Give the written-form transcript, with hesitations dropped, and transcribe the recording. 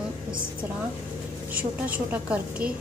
اس طرح چھوٹا چھوٹا کر کے۔